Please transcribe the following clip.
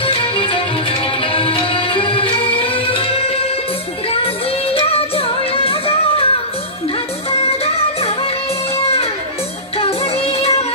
ರಾಗಿಯ ಜೋಳದ ಭತ್ತದ ನವಣೆಯ ತೊಗರಿಯ.